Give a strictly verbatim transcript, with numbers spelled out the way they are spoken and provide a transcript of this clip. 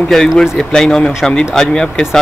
Viewers, apply now में खुशामदीद। आज मैं आपके साथ।